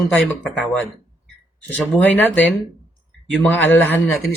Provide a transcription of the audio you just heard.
Tayo magpatawad. So sa buhay natin, yung mga alalahanin natin.